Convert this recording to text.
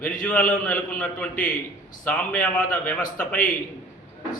వెనిజులాలో నెలకొన్నటువంటి సామ్యవాద వ్యవస్థపై.